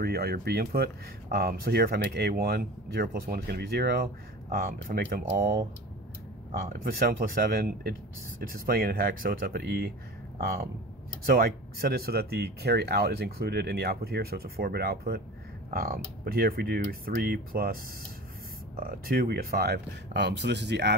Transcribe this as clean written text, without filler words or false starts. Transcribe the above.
3 are your B input. So here if I make A1, 0 plus 1 is going to be 0. If I make them all, if it's 7 plus 7, it's displaying it in hex, so it's up at E. So I set it so that the carry out is included in the output here, so it's a 4-bit output. But here if we do 3 plus 2, we get 5. So this is the